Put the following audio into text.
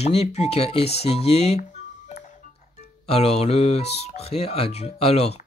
Je n'ai plus qu'à essayer. Alors, le spray a dû... Alors,